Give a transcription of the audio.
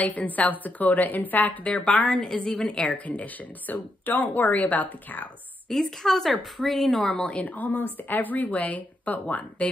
Life in South Dakota. In fact, their barn is even air conditioned, so don't worry about the cows. These cows are pretty normal in almost every way but one. They